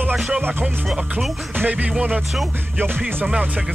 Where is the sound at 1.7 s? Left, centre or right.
Right.